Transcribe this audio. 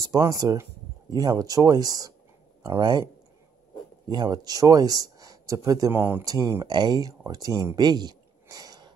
Sponsor, you have a choice, all right? You have a choice to put them on team A or team B.